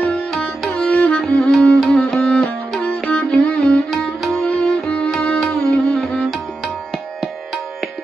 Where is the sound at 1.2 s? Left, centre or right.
Centre.